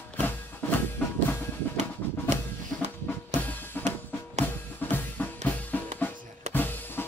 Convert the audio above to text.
(no speech)